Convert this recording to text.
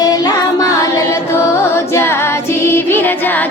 మాలలతో జాజి విరజాజి.